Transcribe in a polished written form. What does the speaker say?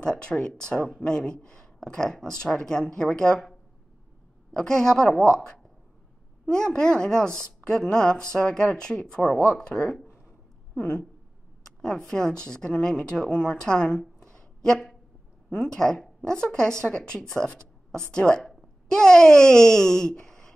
That treat, so maybe. Okay, let's try it again. Here we go. Okay, how about a walk? Yeah, apparently that was good enough, so I got a treat for a walkthrough. I have a feeling she's going to make me do it one more time. Yep. Okay. That's okay. Still got treats left. Let's do it. Yay!